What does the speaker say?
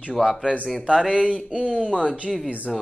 Apresentarei uma divisão.